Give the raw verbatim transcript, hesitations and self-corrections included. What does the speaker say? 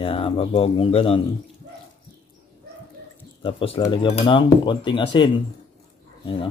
Kaya babawag mong ganon. Tapos lalagyan mo ng konting asin. Ayan, oh.